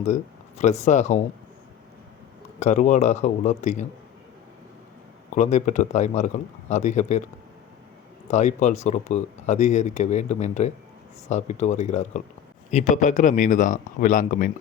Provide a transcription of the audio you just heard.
ஃப்ரெஷ்ஷாகவும் கருவாடாக உலர்த்தியும் குழந்தை பெற்ற தாய்மார்கள் அதிக பேர் தாய்ப்பால் சுரப்பு அதிகரிக்க வேண்டும் என்றே சாப்பிட்டு வருகிறார்கள். இப்போ பார்க்குற மீன் தான் விலாங்கு மீன்.